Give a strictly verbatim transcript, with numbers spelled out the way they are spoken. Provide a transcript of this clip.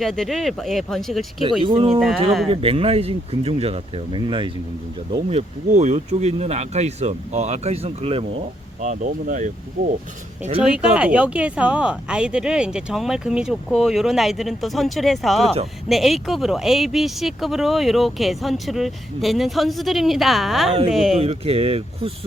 들을 예, 번식을 시키고 네, 이거는 있습니다. 제가 보기엔 맥라이징 금종자 같아요. 맥라이징 금종자 너무 예쁘고 이쪽에 있는 아카이선, 어, 아카이선 글래머, 아 너무나 예쁘고 네, 저희가 델리카도. 여기에서 아이들을 이제 정말 금이 좋고 요런 아이들은 또 선출해서 그렇죠. 네, A급으로 A, B, C급으로 이렇게 선출을 되는 선수들입니다. 네. 아이고, 또 이렇게 쿠스.